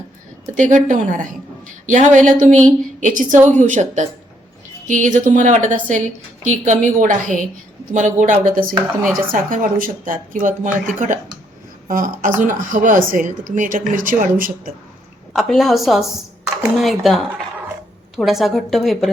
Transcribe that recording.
तर ते घट्ट होणार आहे. या वेळेला तुम्ही याची चव घेऊ शकतात की जर तुम्हाला वाटत असेल की कमी गोड आहे, तुम्हाला गोड आवडत असेल, तुम्ही याच्यात साखर वाढवू शकतात किंवा तुम्हाला तिखट अजून हवं असेल तर तुम्ही याच्यात मिरची वाढवू शकतात. आपल्याला हा सॉस पुन्हा एकदा थोडासा घट्ट होईपर्यंत.